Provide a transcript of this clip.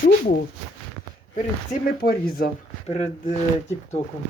Шубу перед цими порізав, перед Тіктоком.